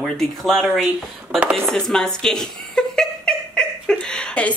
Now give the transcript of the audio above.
We're decluttering, but this is my skin. Okay,